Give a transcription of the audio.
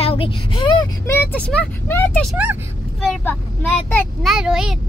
हो गई, मेरा चश्मा, मेरा चश्मा। फिर मैं तो इतना रोई।